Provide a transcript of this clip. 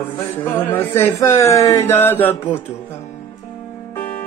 Uma ceifeira de Portugal.